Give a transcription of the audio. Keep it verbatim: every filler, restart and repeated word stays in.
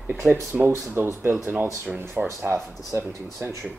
eclipsed most of those built in Ulster in the first half of the seventeenth century.